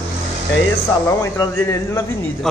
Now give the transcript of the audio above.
É esse salão, a entrada dele é ali na avenida.